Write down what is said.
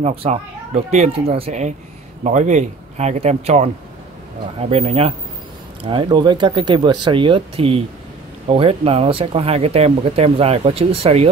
Ngọc sau. Đầu tiên chúng ta sẽ nói về hai cái tem tròn ở hai bên này nhá. Đấy, đối với các cái cây vợt Sirius thì hầu hết là nó sẽ có hai cái tem, một cái tem dài có chữ Sirius.